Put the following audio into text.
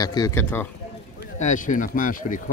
Őket a első nap második.